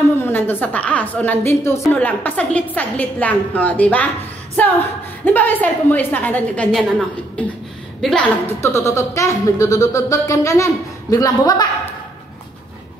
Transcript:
Mo nandun sa taas o nandito, ano lang, pasaglit-saglit lang, o, di ba? So, di ba yung cellphone mo is naka ganyan, ano, bigla, nagtutututot ka, nagtutututot ka, ganyan, biglang bumaba.